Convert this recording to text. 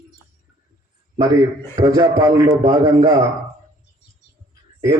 మరి ప్రజాపాలనలో భాగంగా.